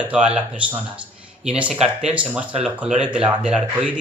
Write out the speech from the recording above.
De todas las personas. Y en ese cartel se muestran los colores de la bandera arcoíris.